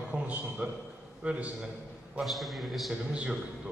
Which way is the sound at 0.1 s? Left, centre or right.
Centre.